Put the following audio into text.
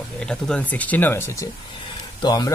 এটা 2016-এও এসেছে। তো আমরা।